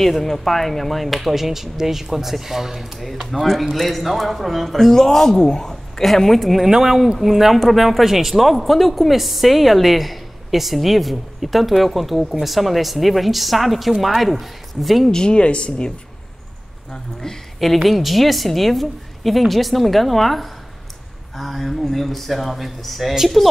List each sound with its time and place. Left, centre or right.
0.0 s speech: centre
15.0 s speech: left
16.9 s speech: centre
17.8 s speech: centre